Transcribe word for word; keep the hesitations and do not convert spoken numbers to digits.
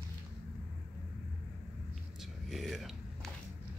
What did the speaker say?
So yeah.